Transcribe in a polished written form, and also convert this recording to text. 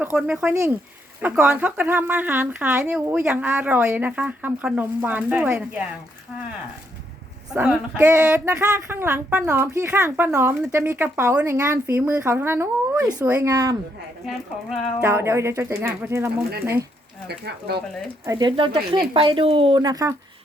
เป็นคนไม่ค่อยนิ่ง เมื่อก่อนเขาก็ทำอาหารขายนี่โอ้ยอย่างอร่อยนะคะทำขนมหวานด้วยนะ ทุกอย่างค่ะ สังเกตนะคะ ข้างหลังป้าหนอมที่ข้างป้าหนอมจะมีกระเป๋าในงานฝีมือเขาทั้งนั้นโอ้ยสวยงาม งานของเรา เจ้าเดี๋ยวจะย่างไปที่ละมุมไหน กระทะดอก ไปเลย เดี๋ยวเราจะขึ้นไปดูนะคะ